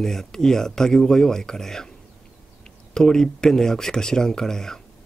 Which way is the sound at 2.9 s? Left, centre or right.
Centre.